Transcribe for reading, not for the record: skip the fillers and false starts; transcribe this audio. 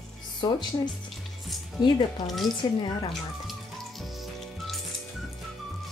Сочность и дополнительный аромат.